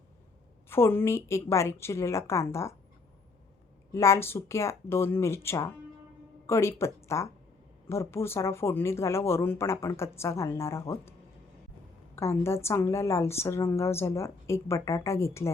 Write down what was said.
फोडणी एक बारीक चिरलेला कांदा, लाल सुक्या 2 मिरच्या, कढीपत्ता भरपूर सारा फोडणीत घाला, वरून पण आपण कच्चा घालणार आहोत. कांदा चांगला लालसर रंगावर झाल्यावर एक बटाटा घेतला.